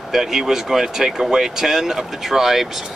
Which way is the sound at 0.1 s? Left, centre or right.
Centre.